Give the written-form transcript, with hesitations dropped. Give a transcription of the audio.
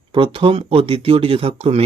প্রথম ও দ্বিতীয়টি যথাক্রমে।